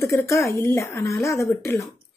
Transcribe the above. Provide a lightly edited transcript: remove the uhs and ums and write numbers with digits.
இருக்கா? இல்லை, அதனால் அதை விட்டுடலாம்.